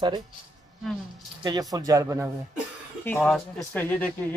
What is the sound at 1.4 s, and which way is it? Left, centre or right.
Speech, centre.